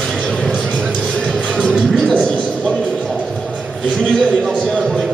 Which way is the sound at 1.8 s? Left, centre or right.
Centre.